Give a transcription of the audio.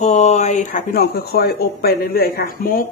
อยๆ ค่ะพี่น้อง ค่อยๆ อบไปเรื่อยๆ ค่ะ หมก